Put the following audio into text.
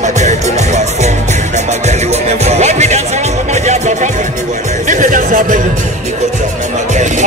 Wapi dansa wangu moja hapa kwa? Nipe dansa hapa hivi.